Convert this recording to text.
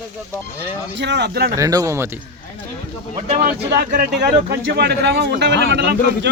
రెండో బహుమతి. వడ్డమాన్ సుధాకర్ రెడ్డి గారు, కంచిపాడు గ్రామం, ఉండవల్లి మండలం.